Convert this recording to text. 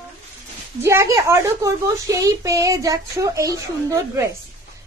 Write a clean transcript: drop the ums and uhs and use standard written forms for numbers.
যে আগে অর্ডার করব সেই পেয়ে যাচ্ছ এই সুন্দর ড্রেস।